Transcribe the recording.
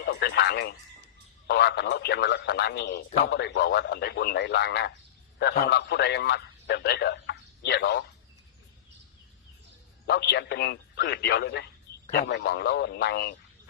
ต้องเป็น51 เพราะว่าคันเราเขียนไว้ลักษณะนี้ เราบ่ได้บอกว่าอันใดบนไหนล่างนะ แต่สำหรับผู้ใดมักแบบใดก็เรียกเอา เราเขียนเป็นพืชเดียวเลยเด้ เขียนไม่มองเรานั่ง